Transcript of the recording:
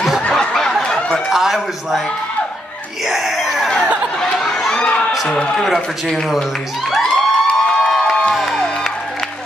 But I was like, yeah! So give it up for Jay Miller, ladies.